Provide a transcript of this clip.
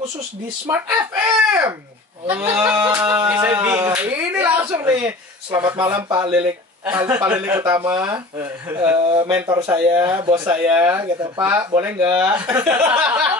Khusus di Smart FM. Wah, Ini saya bingung. Ini langsung nih. Selamat malam Pak Lilik, Pak Lilik Utama, mentor saya, bos saya, gitu. Pak, boleh nggak?